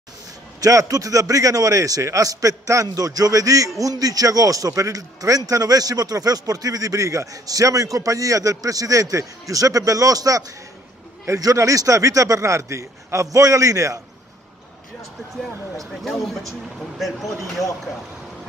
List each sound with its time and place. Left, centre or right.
0.6 s a man's voice: right
15.9 s speech: centre